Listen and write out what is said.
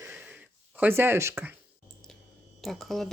Хозяюшка. Так, холодець.